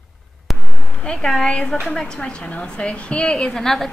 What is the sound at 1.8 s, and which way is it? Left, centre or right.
A woman's voice, centre.